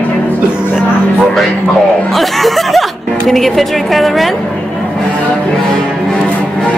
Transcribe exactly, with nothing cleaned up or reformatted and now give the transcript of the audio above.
Remain calm. Gonna get a picture of Kylo Ren?